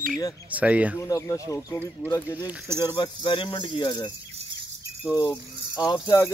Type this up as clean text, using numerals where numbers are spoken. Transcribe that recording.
सही है। क्यों ना अपना शौक को भी पूरा किया जाए, तजर्बा एक्सपेरिमेंट किया जाए। तो आपसे आगे।